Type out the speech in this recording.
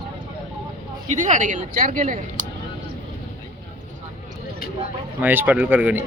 किती गाड्या गेल्या? चार गेल्या का? महेश पाटील करगणी.